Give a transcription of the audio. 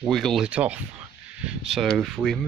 wiggle it off. So if we